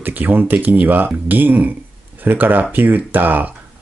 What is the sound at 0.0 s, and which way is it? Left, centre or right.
Speech, right.